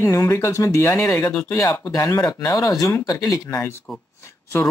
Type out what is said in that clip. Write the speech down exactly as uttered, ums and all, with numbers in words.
Numericals में दिया नहीं रहेगा दोस्तों, ये आपको ध्यान में रखना है और अज्यूम करके लिखना है इसको। सो।